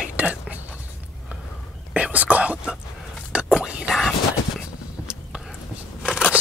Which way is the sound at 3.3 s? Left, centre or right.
Centre.